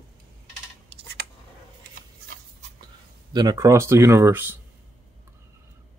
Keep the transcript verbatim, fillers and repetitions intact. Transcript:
Then Across the Universe.